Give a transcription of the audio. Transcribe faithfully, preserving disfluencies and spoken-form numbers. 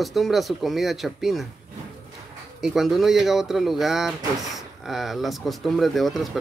Acostumbra a su comida chapina. Y cuando uno llega a otro lugar, pues a las costumbres de otras personas.